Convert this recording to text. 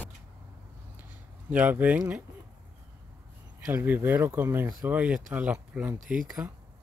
Ya ven, el vivero comenzó, ahí están las plantitas.